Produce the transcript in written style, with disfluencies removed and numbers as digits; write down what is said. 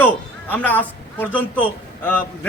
আমরা আজ পর্যন্ত।